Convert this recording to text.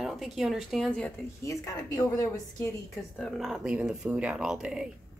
I don't think he understands yet that he's got to be over there with Skitty because I'm not leaving the food out all day.